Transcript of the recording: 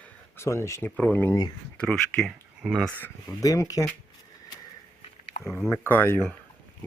Сонячні промені трошки у нас в димки. Вмикаю.